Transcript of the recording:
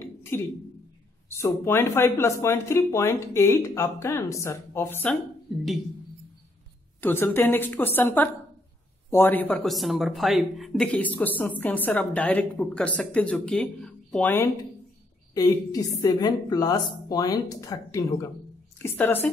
3। सो 0.5 plus 0.3 0.8 आपका answer, option D. तो चलते हैं नेक्स्ट क्वेश्चन पर। और यहाँ पर क्वेश्चन नंबर 5, देखिए इस क्वेश्चन का आंसर आप डायरेक्ट पुट कर सकते हैं, जो कि 0.87 प्लस 0.13 होगा। किस तरह से?